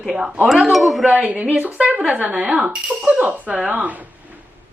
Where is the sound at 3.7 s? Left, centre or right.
Right.